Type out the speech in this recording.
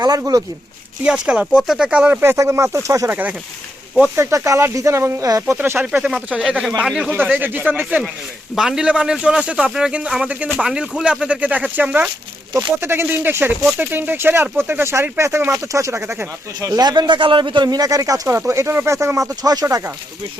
কালারগুলো কি পিঁয়াজ কালার, প্রত্যেকটা কালারের প্রাইস থাকবে মাত্র 600 টাকা। দেখেন প্রত্যেকটা কালার ডিজাইন এবং প্রত্যেকটা শাড়ির প্রাইস মাত্র 600। এই দেখেন বান্ডিল খুলতেছে, এই যে ডিজাইন দেখছেন, বান্ডিলে বান্ডিল চলে আসছে। তো আপনারা কিন্তু আমাদের কিন্তু বান্ডিল খুলে আপনাদেরকে দেখাচ্ছি আমরা। তো প্রত্যেকটা কিন্তু ইনটেক শাড়ি, প্রত্যেকটা ইনটেক শাড়ি আর প্রত্যেকটা শাড়ির প্রাইস থাকবে মাত্র 600 টাকা। দেখেন ল্যাভেন্ডার কালারের ভিতরে মিনাকারি কাজ করা, তো এটারও প্রাইস থাকবে মাত্র 600 টাকা।